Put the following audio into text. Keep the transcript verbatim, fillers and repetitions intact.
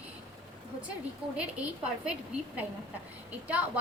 হচ্ছে রিকোডের এই perfect grip প্রাইমারটা। এটা।